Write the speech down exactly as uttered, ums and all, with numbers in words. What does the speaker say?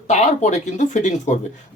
তারপরে কিন্তু ফিটিংস করবে।